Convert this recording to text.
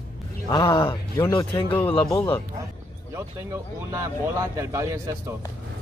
Ah, yo no tengo la bola. Yo tengo una bola del baloncesto.